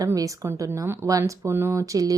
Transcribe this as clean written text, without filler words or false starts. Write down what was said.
వేసుకుంటున్నాం. 1 spoon chilli.